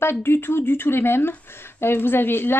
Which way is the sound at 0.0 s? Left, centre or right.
Left.